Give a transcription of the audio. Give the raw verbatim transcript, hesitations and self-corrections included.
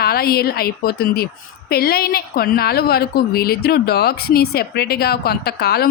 చాలా ఏళ్ళు అయిపోతుంది. పెళ్ళైన కొన్నాళ్ళ వరకు వీళ్ళిద్దరూ డాగ్స్ని సెపరేట్గా కొంతకాలం.